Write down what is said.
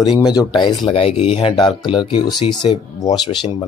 Flooring में जो tiles लगाई गई है डार्क कलर की, उसी से वॉश बेसिन।